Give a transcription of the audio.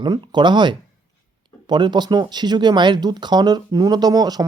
করা হয়। পরের প্রশ্ন, শিশুকে মায়ের দুধ খাওয়ানোর ন্যূনতম সময়।